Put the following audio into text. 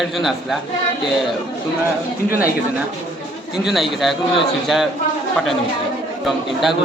চারজন আসলা, তে তোমরা তিনজন আই গেছে না, তিনজন আই গেছে, এখন শিলচর পাঠানো হয়েছে। তিনটা।